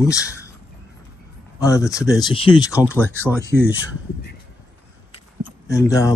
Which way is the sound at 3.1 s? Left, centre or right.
Centre.